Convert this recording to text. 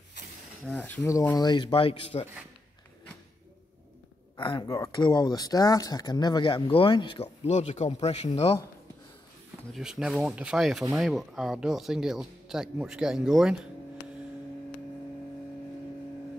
Right, it's another one of these bikes that I haven't got a clue how they start. I can never get them going. It's got loads of compression though. They just never want to fire for me, but I don't think it'll take much getting going.